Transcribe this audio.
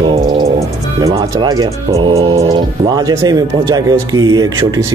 तो मैं वहाँ चला गया। तो वहाँ जैसे ही मैं पहुँचा कि उसकी एक छोटी सी।